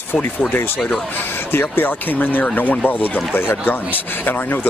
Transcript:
44 days later, the FBI came in there and no one bothered them. They had guns. And I know that.